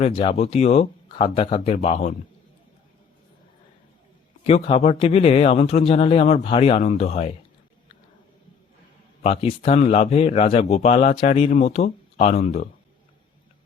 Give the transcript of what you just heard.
যাবতীয় খাদ্যাখাদ্যের বাহন। কেউ খাবার টেবিলে আমন্ত্রণ জানালে আমার ভারী আনন্দ হয়। পাকিস্তান লাভে রাজা গোপালাচারীর মতো আনন্দ।